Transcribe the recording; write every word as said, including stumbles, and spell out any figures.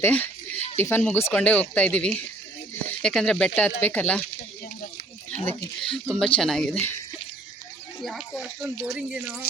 Tiffin ಮುಗಿಸ್ಕೊಂಡೇ ಹೋಗ್ತಾ ಇದ್ದೀವಿ, ಯಾಕಂದರೆ ಬೆಟ್ಟ ಹತ್ಬೇಕಲ್ಲ, ಅದಕ್ಕೆ. ತುಂಬ ಚೆನ್ನಾಗಿದೆ. ಯಾಕೋ ಅಷ್ಟೊಂದು ಬೋರಿಂಗ್ ಏನೋ.